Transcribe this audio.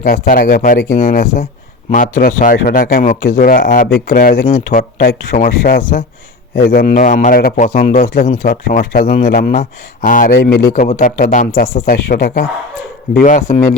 কাছ তার আগে পারি কিনে এনেছে। মাত্র 600 টাকায় মক্ষী জোড়া বিক্রয় হয়েছে, কিন্তু ঠোঁটটা একটু সমস্যা আছে, এই জন্য আমার একটা পছন্দ হয়েছিল, কিন্তু ঠোঁট সমস্যার জন্য নিলাম না। আর এই মিলি কবুতরটার দাম চাচ্ছে 400 টাকা। ভিউয়ার্স, মিলি।